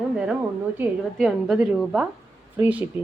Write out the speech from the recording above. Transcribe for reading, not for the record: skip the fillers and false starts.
വെറും 379 രൂപ, free shipping.